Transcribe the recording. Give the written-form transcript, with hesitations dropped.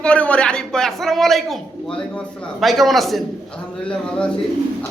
পরে পরে আরিফ ভাই, আসসালামু আলাইকুম। ওয়ালাইকুম আসসালাম। ভাই কেমন আছেন? আলহামদুলিল্লাহ ভালো আছি।